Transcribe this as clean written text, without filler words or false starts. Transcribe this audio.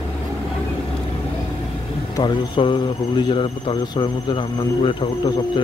তারকেশ্বর, হুগলি জেলার তারকেশ্বরের মধ্যে রামনারায়ণপুরের ঠাকুরটা সবথেকে।